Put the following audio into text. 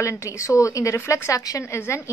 So இந்த reflex action is an